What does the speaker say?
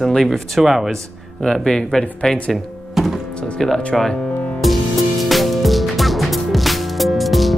And leave it for 2 hours and that'll be ready for painting. So let's give that a try. Yes.